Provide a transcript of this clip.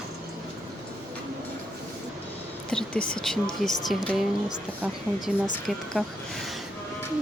3200 гривень. Ось така худі на скидках.